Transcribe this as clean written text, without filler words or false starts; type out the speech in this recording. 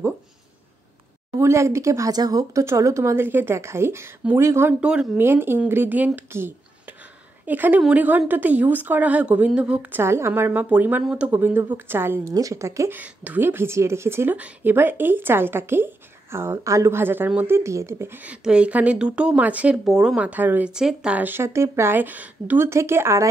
আলুগুলো একদিকে ভাজা হোক, তো চলো তোমাদেরকে দেখাই মুড়িঘণ্টর মেন ইনগ্রিডিয়েন্ট কি। এখানে মুড়িঘণ্টতে ইউজ করা হয় গোবিন্দভোগ চাল। আমার মা পরিমাণ মতো গোবিন্দভোগ চাল নিয়ে সেটাকে ধুয়ে ভিজিয়ে রেখেছিল। এবার এই চালটাকেই আলু ভাজাটার মধ্যে দিয়ে দেবে। তো এইখানে দুটো মাছের বড় মাথা রয়েছে, তার সাথে প্রায় 2 থেকে 2.5।